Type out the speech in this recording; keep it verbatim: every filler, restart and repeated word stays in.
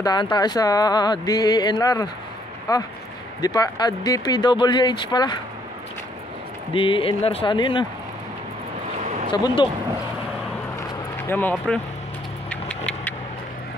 Daan tayo sa D A N R. Ah, D P W H pala. D N R sa ano yun ah. Sa bundok. Yan mga pre.